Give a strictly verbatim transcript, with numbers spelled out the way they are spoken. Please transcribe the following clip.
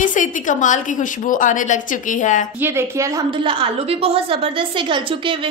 इससे इतनी कमाल की खुशबू आने लग चुकी है। ये देखिए अल्हम्दुलिल्लाह आलू भी बहुत जबरदस्त से गल चुके हुए।